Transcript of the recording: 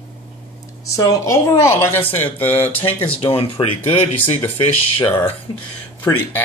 So overall, like I said, the tank is doing pretty good. You see the fish are pretty